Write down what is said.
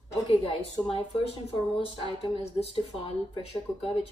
Okay guys, so my first and foremost item is this Tefal pressure cooker, which